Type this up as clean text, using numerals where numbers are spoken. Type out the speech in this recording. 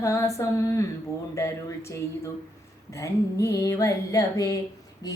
ഹാസം പൂണ്ടരുൾ ചെയ്തു. ധന്യേ വല്ലഭേ.